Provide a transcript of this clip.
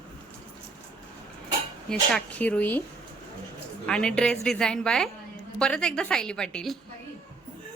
हे साक्षी रुई आणि dress design bye परत एकदा सायली पाटील.